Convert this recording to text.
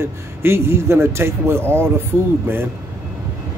He's going to take away all the food, man.